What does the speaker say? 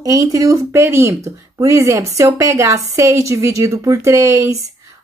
Entre o perímetro. Por exemplo, se eu pegar 6 dividido por 3,